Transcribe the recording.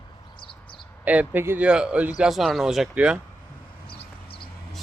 Peki diyor, öldükten sonra ne olacak diyor.